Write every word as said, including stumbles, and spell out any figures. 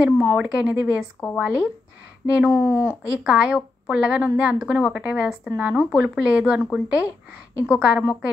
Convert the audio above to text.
మీరు మామిడికాయ అనేది వేసుకోవాలి. నేను ఈ కాయ పుల్లగానే ఉంది అందుకని ఒకటే వేస్తున్నాను. పులుపు లేదు అనుకుంటే ఇంకొక అరముక్క.